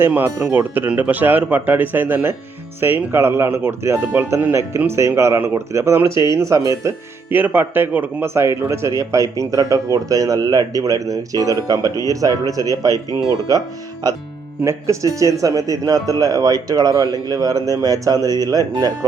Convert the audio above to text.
മാത്രം കൊടുത്തിട്ടുണ്ട്. പക്ഷേ ആ ഒരു പട്ട ഡിസൈൻ തന്നെ സെയിം കളറിലാണ് കൊടുത്തിരിക്കുന്നത്. അതുപോലെ തന്നെ നെക്കിനും സെയിം കളറാണ് കൊടുത്തിരിക്കുന്നത്. അപ്പോൾ നമ്മൾ ചെയ്യുന്ന സമയത്ത് ഈ ഒരു പട്ടയൊക്കെ കൊടുക്കുമ്പോൾ സൈഡിലൂടെ ചെറിയ പൈപ്പിംഗ് ത്രെഡൊക്കെ കൊടുത്തു കഴിഞ്ഞാൽ നല്ല അടിപൊളിയായിട്ട് നിങ്ങൾക്ക് ചെയ്തെടുക്കാൻ പറ്റും. ഈ ഒരു സൈഡിലൂടെ ചെറിയ പൈപ്പിംഗ് കൊടുക്കുക. അത് നെക്ക് സ്റ്റിച്ച് ചെയ്യുന്ന സമയത്ത് ഇതിനകത്തുള്ള വൈറ്റ് കളറോ അല്ലെങ്കിൽ വേറെ എന്തെങ്കിലും മാച്ചാകുന്ന രീതിയിലുള്ള.